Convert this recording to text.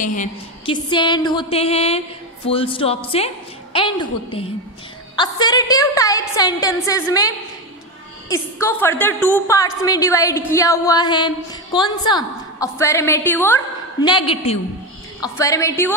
हैं। किससे एंड होते हैं? फुल स्टॉप से एंड होते हैं। Assertive type sentences में इसको further two parts में डिवाइड किया हुआ है। कौन सा? अफर्मेटिव और नेगेटिव। अफर्मेटिव।